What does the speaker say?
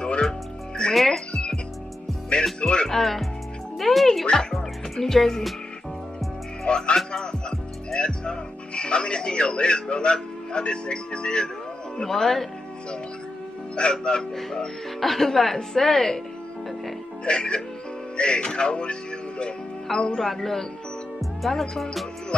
Minnesota. Where? Minnesota. Oh. Dang. You Where you from? New Jersey. I mean, it's in your legs, bro. I been sexy as hell. What? So, I'm not gonna lie. I was about to say. Okay. Hey, how old is you though? How old do I look? Do I look 12? No, you